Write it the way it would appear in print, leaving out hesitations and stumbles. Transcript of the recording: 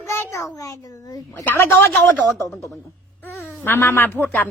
มามามาพูดกัน